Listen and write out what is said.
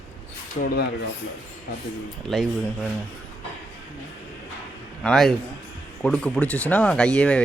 சுவிட்சோடு தான் இருக்காப்புல, பார்த்துக்கோங்க. லைவ் பாருங்க. ஆனால் இது கொடுக்கு பிடிச்சிச்சுன்னா கையவே.